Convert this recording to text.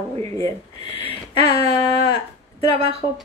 Muy bien. Trabajo.